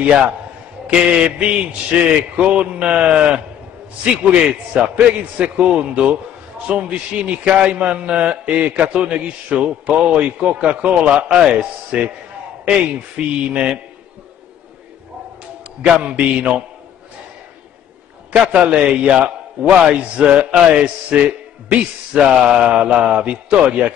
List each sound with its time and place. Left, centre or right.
0.0 s a man's voice: right
13.5 s a man's voice: right
15.8 s a man's voice: right
18.3 s a man's voice: centre